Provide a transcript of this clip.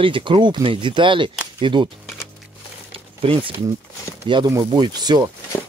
Смотрите, крупные детали идут. В принципе, я думаю, будет все.